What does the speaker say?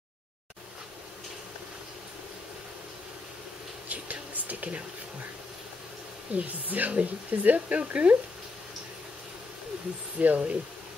What's your tongue sticking out for? You silly. Does that feel good? You silly.